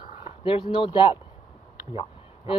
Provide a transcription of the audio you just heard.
There's no depth. Yeah.